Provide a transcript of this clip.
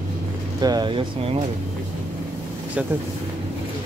Da, eu sunt mai mare. Și atât.